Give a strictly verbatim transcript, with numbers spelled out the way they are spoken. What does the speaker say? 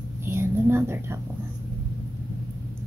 And another double.